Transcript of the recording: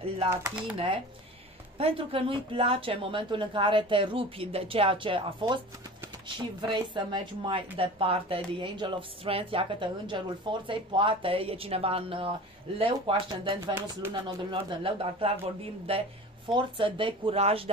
La tine, pentru că nu-i place momentul în care te rupi de ceea ce a fost și vrei să mergi mai departe. The Angel of Strength, iată îngerul forței, poate e cineva în Leu cu ascendent Venus, Lună, nodul Nord în Leu, dar clar vorbim de forță, de curaj, de